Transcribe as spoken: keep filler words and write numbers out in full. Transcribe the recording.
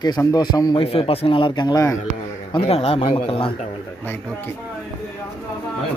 Okay, சந்தோஷம். Wife பசங்க நல்லா இருக்காங்களா? வந்துட்டாங்களா மணமக்கள்லாம்? Right, okay.